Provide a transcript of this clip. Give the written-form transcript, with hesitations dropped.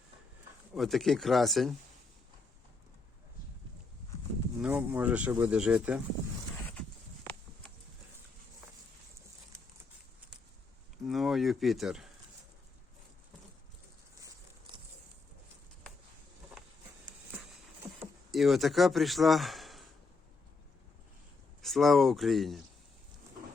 Отакий красень. Ну, може, ще буде жити. Ну, Юпітер. І отака прийшла. Слава Україні!